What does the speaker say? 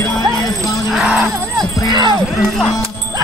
Suprema.